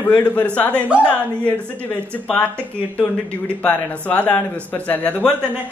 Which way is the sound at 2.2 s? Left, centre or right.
Centre.